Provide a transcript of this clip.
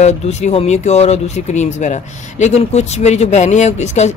दूसरी होम्योक्योर और दूसरी क्रीम्स वगैरह। लेकिन कुछ मेरी जो बहनें हैं इसका